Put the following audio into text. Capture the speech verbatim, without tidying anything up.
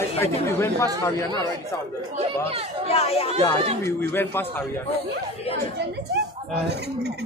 I think we went past Haryana, right? This on the bus. Yeah, yeah. Yeah, I think we, we went past Haryana. Uh,